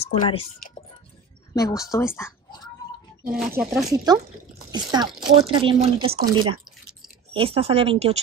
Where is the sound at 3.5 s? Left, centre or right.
Centre.